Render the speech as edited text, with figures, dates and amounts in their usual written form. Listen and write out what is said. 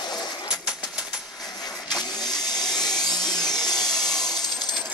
(no speech)